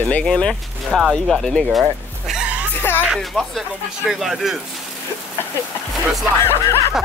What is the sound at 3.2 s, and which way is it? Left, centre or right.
Speech, centre.